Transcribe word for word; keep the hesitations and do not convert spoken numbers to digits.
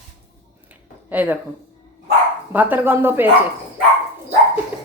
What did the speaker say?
এই দেখো, ভাতের গন্ধ পেয়েছে।